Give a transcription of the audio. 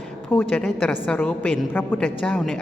ผู้จะได้ตรัสรู้เป็นพระพุทธเจ้าใน